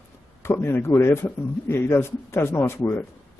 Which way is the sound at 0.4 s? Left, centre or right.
Left.